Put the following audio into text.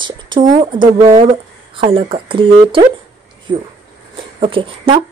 To the verb khalaqa, created you. Okay, now.